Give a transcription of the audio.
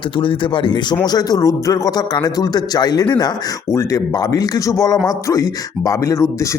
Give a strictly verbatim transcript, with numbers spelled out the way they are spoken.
তুলে দিতে পারি। মেসোমশাই তো রুদ্রের কথা কানে তুলতে চাইলেনই না, উল্টে বাবিল কিছু বলা মাত্রই বাবিলের উদ্দেশ্যে।